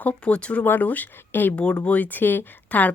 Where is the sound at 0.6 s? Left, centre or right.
Left.